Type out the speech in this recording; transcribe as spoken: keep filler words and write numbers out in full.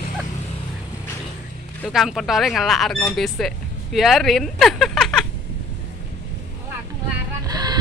Tukang pentole ngelak arep ngombe sik. Biarin.